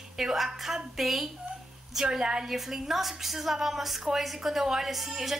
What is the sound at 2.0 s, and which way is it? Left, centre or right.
Speech, centre.